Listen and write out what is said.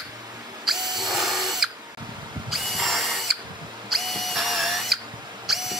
(no speech)